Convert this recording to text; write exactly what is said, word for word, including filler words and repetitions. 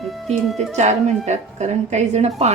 तीन ते चार मिनिटात, कारण काही जण पाणी.